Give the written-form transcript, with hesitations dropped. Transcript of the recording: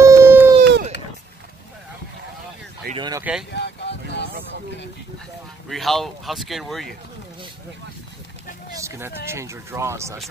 Are you doing okay? How scared were you? She's gonna have to change her drawers. That's